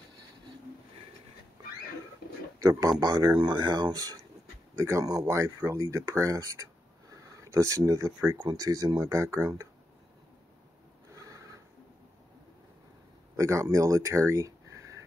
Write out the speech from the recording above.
They're bombarding my house. They got my wife really depressed. Listen to the frequencies in my background. They got military.